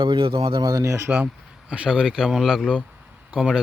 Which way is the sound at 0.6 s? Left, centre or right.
Right.